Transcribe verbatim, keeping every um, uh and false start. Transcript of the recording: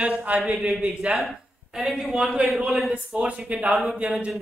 R B I Grade B exam. And if you want to enroll in this course, you can download the Anuj.